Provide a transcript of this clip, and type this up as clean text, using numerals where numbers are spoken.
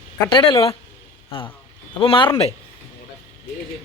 കട്ടയുടെ അല്ലടാ. ആ, അപ്പോൾ മാറണ്ടേ?